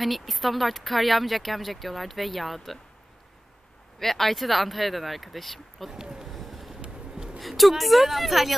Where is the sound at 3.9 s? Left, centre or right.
Centre.